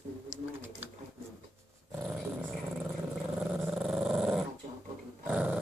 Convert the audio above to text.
Was married and pregnant. She miscarried three times. Her fragile body.